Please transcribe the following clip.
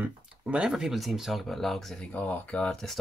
Whenever people seem to talk about logs, I think, oh god, this